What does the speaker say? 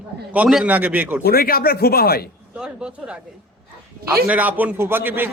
কতদিন আগে বিয়ে করছেন? উনি কি আপনার ফুফা হয়? 10 বছর আগে। আপনার আপন ফুফাকে বিয়ে?